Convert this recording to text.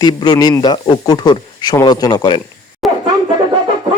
তীব্র নিন্দা ও কঠোর সমালোচনা করেন। স্থান থেকে যতক্ষণ।